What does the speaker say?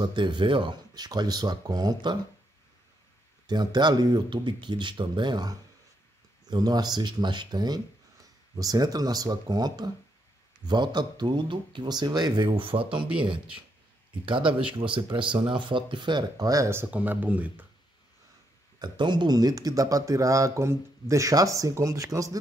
TV, ó, escolhe sua conta. Tem até ali o YouTube Kids também, ó. Eu não assisto, mas tem. Você entra na sua conta, volta tudo que você vai ver, o foto ambiente. E cada vez que você pressiona é uma foto diferente. Olha essa como é bonita. É tão bonito que dá para tirar, como deixar assim, como descanso de